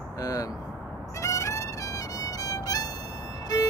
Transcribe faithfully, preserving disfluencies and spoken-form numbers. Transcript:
Um.